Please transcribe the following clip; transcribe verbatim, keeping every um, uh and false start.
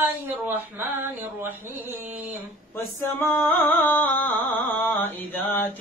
الرحمن الرحيم. والسماء ذات.